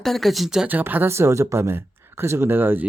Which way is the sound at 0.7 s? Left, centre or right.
Right.